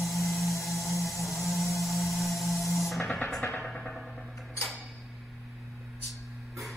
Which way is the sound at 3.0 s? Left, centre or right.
Left.